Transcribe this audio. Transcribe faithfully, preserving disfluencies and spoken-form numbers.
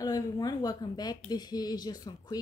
Hello everyone, welcome back. This here is just some quick.